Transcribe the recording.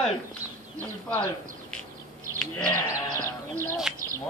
Give me five. Yeah.